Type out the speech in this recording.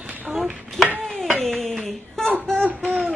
Ok.